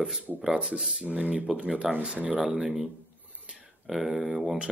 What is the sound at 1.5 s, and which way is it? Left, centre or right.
Speech, centre.